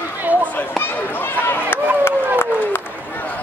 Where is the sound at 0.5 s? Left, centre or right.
Left.